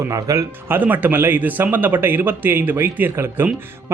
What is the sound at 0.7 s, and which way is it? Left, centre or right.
Speech, right.